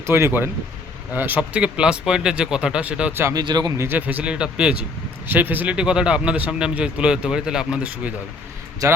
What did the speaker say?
তৈরি করেন। সবথেকে প্লাস পয়েন্টের যে কথাটা, সেটা হচ্ছে আমি যেরকম নিজে ফেসিলিটিটা পেয়েছি, সেই ফেসিলিটি কথাটা আপনাদের সামনে আমি যদি তুলে ধরতে পারি তাহলে আপনাদের সুবিধা হবে। যারা